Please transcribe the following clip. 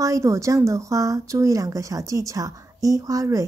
画一朵这样的花，注意两个小技巧：一、花蕊。